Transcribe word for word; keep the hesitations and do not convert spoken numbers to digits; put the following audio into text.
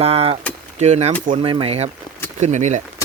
ลาเจอน้ำฝนใหม่ๆครับ ขึ้นแบบนี้แหละ